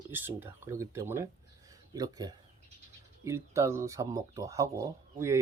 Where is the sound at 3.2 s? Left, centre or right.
Centre.